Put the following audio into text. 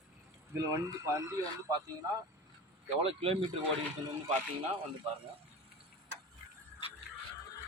இதில் வந்து வண்டி வந்து பார்த்தீங்கன்னா எவ்வளோ கிலோமீட்டர் ஓடி இருக்குன்னு வந்து பார்த்தீங்கன்னா வந்து பாருங்கள்.